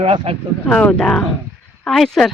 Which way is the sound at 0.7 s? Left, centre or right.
Centre.